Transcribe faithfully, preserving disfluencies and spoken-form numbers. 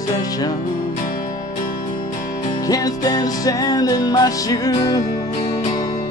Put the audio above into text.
Session. Can't stand the sand in my shoes.